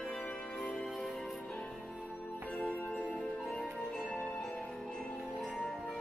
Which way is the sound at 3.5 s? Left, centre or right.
Centre.